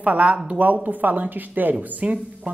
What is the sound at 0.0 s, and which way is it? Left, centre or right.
Speech, right.